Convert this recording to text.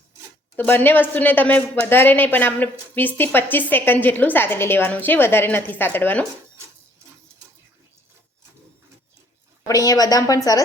તો બંને વસ્તુને તમે વધારે નહીં પણ આપણે 20થી 25 સેકન્ડ જેટલું સાતડી લેવાનું છે, વધારે નથી સાતડવાનું. આપણે અહીંયા બદામ પણ સરસ.